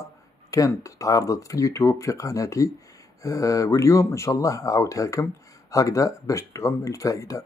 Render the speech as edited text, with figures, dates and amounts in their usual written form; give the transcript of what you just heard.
كانت تعرضت في اليوتيوب في قناتي، واليوم إن شاء الله عاودتها لكم هكذا باش تعم الفائدة.